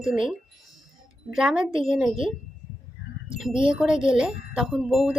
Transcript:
নেই। গ্রামের দিকে নাকি বিয়ে করে গেলে তখন বউদের।